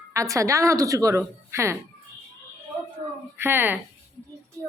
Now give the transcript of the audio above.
আচ্ছা, ডান হাত উঁচু করো। হ্যাঁ। প্রথম, হ্যাঁ। দ্বিতীয়।